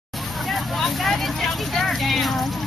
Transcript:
Down.